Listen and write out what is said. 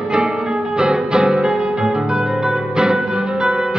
(no speech)